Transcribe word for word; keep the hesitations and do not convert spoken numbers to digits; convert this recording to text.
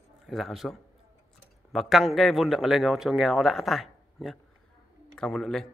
Giảm xuống và căng cái vô lượng lên cho cho nghe nó đã tai nhé, căng vô lượng lên.